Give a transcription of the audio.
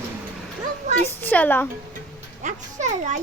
No I strzela. Jak strzela.